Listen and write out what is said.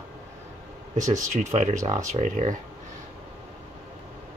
This is Street Fighter's ass right here.